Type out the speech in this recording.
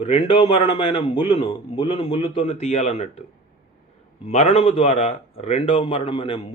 రెండో మరణమైన ముళ్ళును ముళ్ళుతోనే తీయాలన్నట్టు మరణము ద్వారా రెండవ మరణం అనే.